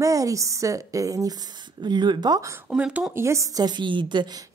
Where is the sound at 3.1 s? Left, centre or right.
Right.